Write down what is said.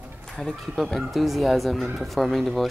How to keep up enthusiasm in performing devotional.